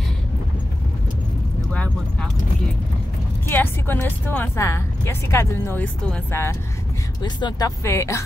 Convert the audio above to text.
Nou pral pran kafe. Kiyès ki konn restoran sa? Kiyès ki ka di m non restoran sa? Restoran k t ap fè.